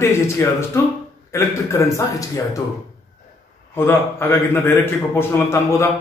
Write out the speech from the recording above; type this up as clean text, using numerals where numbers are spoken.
ಹೆಚ್ಚಿಗೆ ಆದಷ್ಟು electric current ಸಹ ಹೆಚ್ಚಿಗೆ ಆಯಿತು, ಹೌದಾ? ಹಾಗಾಗಿ ಇದನ್ನ ಡೈರೆಕ್ಟ್ಲಿ ಪ್ರಪೋರ್ಷನಲ್ ಅಂತ ಅನ್ಬೋದಾ?